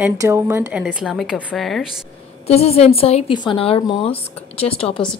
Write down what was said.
Endowment and Islamic Affairs. This is inside the Fanar Mosque, just opposite